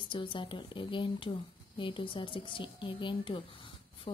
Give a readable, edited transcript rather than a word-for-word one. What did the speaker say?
Twos are 12, again 2, 8 twos are 16, again 2, 4.